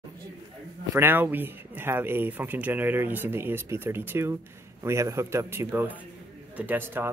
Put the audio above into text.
For now, we have a function generator using the ESP32, and we have it hooked up to both the desktop.